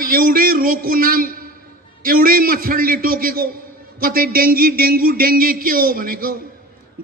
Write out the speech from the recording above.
एउटै रोगको नाम एउटै मच्छरले टोकेको, कतै dengue dengue dengue के हो भनेको।